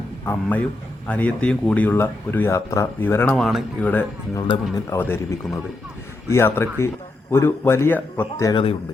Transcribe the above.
അമ്മയും അനിയത്തിയും കൂടിയുള്ള ഒരു യാത്ര വിവരണമാണ് ഇവിടെ നിങ്ങളുടെ മുന്നിൽ അവതരിപ്പിക്കുന്നത്. ഈ യാത്രയ്ക്ക് ഒരു വലിയ പ്രത്യേകതയുണ്ട്.